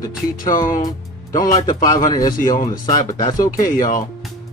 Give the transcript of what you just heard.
The two-tone. Don't like the 500 SEL on the side, but that's okay, y'all.